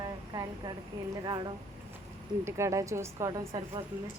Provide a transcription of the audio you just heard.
కాయల కాడికి వెళ్ళి రావడం, ఇంటికాడ చూసుకోవడం సరిపోతుంది.